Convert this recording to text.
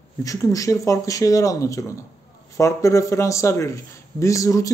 Çünkü müşteri farklı şeyler anlatır ona. Farklı referanslar verir. Biz rutin